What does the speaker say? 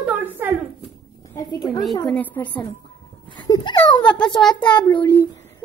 Dans le salon. Elle fait que Oui, mais ils connaissent pas le salon. Non, on va pas sur la table, Oli.